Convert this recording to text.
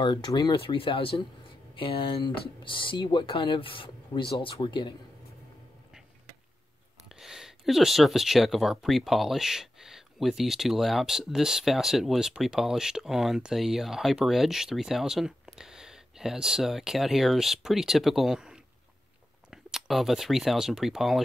Our Dreamer 3000 and see what kind of results we're getting. Here's our surface check of our pre-polish with these two laps. This facet was pre-polished on the HyperEdge 3000. It has cat hairs, pretty typical of a 3000 pre-polish.